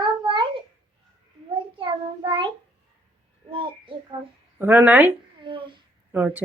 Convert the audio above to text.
ওখানে নাই? আচ্ছা।